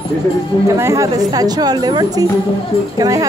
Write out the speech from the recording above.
Can I have the Statue of Liberty? Can I have